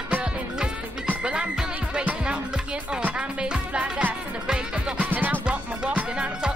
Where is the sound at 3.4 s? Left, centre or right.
Centre.